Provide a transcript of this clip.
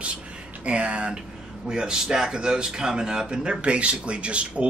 And we got a stack of those coming up, and they're basically just old.